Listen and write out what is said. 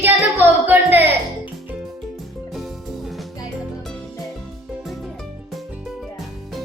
പോക്കൊണ്ട്.